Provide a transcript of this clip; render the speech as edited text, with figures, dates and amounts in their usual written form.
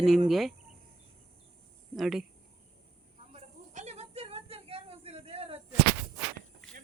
ನಿಮಗೆ ನೋಡಿ.